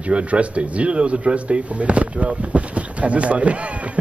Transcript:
Nigeria Dress Day. Did you know there was a dress day for Made in Nigeria outfit? Is this Sunday?